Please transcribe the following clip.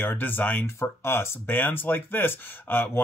Are designed for us. Bands like this,